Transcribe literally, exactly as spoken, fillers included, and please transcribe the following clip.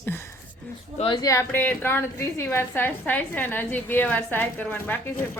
તો હજી આપણે ત્રણ ત્રીજી વાર સાસ થાય છે અને હજી બે વાર સાય કરવાની બાકી છે.